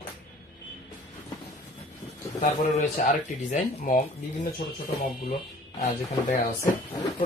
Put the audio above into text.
তারপরে রয়েছে আরেকটি ডিজাইন মগ, বিভিন্ন ছোট ছোট মগগুলো যেখানে দেওয়া আছে।